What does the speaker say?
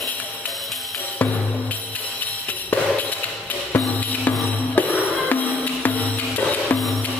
(no speech)